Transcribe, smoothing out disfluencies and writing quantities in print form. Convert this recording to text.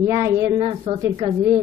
Ја една, Сотирка две.